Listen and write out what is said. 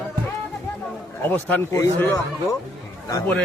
অবস্থান করছে উপরে।